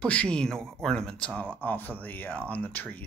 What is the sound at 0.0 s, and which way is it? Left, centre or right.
Speech, centre.